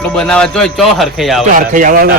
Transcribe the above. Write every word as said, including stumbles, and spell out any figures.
બનાવવા જોઈ ચો હરખે આવે. ચો હરખાઈ આવે.